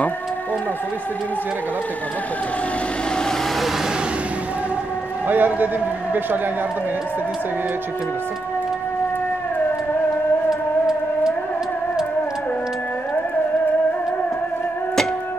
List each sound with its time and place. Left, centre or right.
5.3 s a man's voice: right